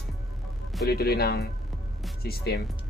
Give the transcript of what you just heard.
Tuloy-tuloy ng system.